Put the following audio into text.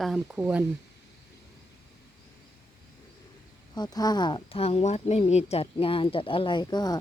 ตามควร เพราะถ้าทางวัดไม่มีจัดงานจัดอะไรก็